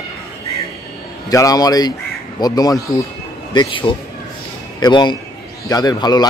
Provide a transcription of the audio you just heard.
যারা আমার এই বর্ধমান ট্যুর দেখছো এবং যাদের ভালো।